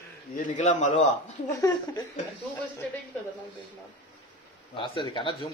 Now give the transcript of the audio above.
ये निकला मलवा। धूप ऐसी चटेगी खतरनाक देखना। आज से दिखाना जूम।